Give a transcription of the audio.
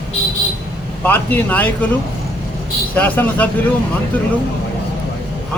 Party నాయకులు, శాసనసభ్యులు, మంత్రులు.